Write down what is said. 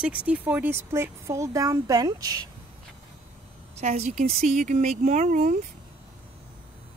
60-40 split fold down bench. So as you can see, you can make more room.